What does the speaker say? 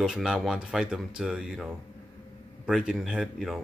Goes from not wanting to fight them to, you know, breaking head, you know,